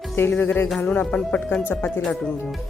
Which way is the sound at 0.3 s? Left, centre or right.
Left.